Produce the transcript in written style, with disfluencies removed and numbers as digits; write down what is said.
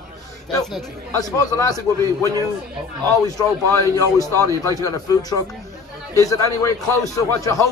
Definitely. Now, I suppose the last thing would be, when you always drove by and you always thought you'd like to get a food truck, is it anywhere close to what you hoped?